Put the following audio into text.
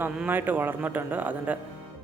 നന്നായിട്ട് വളർന്നിട്ടുണ്ട്. അതിന്റെ.